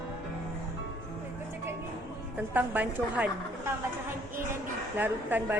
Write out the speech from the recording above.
Tentang bancuhan. Tentang bacaan A dan B. Larutan.